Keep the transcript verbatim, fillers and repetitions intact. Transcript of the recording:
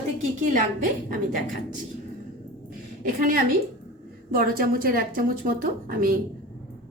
কি কি লাগবে আমি দেখাচ্ছি। এখানে আমি বড় চামচের এক চামচ মতো আমি।